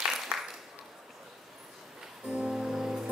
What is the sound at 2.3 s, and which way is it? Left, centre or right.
Music, right.